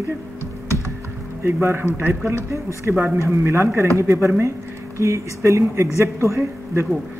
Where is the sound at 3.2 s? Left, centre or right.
Right.